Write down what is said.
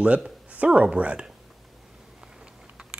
Lip Thoroughbred.